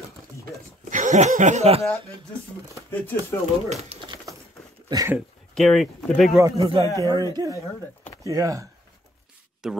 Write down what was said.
Yes. Hit on that and it just fell over. Gary, the big rock moved on Gary. I heard it. Yeah. The